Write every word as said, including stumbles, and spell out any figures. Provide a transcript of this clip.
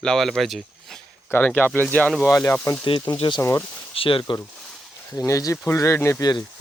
लावायला पाहिजे, कारण की आपल्याला जे अनुभव आले आपण ते तुमच्यासमोर शेअर करू. आणि जी फुल रेड नेपियर आहे.